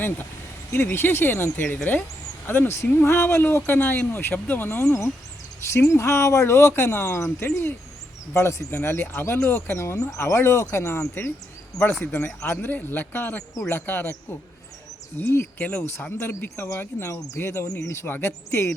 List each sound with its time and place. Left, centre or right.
0.7 s speech: left
12.1 s speech: left
16.2 s speech: left
17.1 s speech: left
17.3 s speech: left